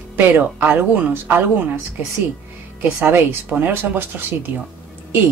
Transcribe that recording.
Pero algunos, algunas que sí, que sabéis poneros en vuestro sitio y